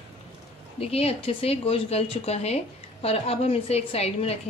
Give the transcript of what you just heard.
देखिए अच्छे से गोश्त गल चुका है और अब हम इसे एक साइड में रखेंगे।